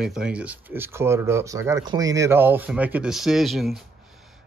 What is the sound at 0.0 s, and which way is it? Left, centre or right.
Speech, centre.